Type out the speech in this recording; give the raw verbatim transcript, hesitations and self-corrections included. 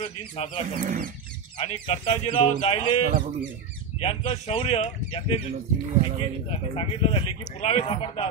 दिन साजरा करतो आणि कर्ताजीराव जायले यांचं शौर्य याचे लेखी सांगितलं जातं, लेखी पुरावे सापडतात.